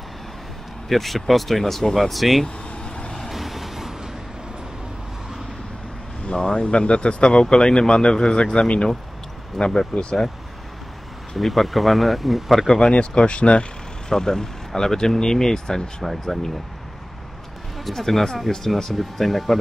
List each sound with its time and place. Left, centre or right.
0.8 s speech: centre
2.4 s vehicle: left
3.3 s vehicle: centre
6.3 s speech: left
6.6 s speech: left
9.6 s speech: centre
11.3 s speech: centre
12.8 s speech: left
14.0 s speech: left
16.0 s speech: centre
17.8 s speech: centre